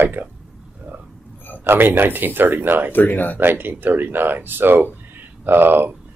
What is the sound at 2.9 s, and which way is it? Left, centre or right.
Speech, left.